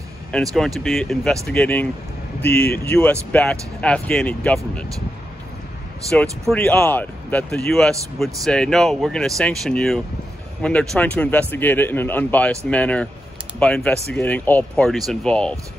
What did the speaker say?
And it's going to be investigating the US-backed Afghani government. So it's pretty odd that the US would say, no, we're going to sanction you, when they're trying to investigate it in an unbiased manner by investigating all parties involved.